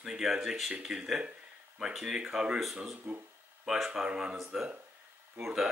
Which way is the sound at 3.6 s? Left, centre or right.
Centre.